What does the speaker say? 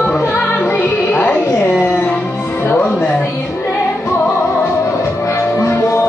А ні, воне.